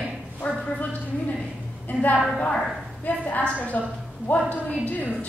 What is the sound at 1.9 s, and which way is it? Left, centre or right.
Speech, left.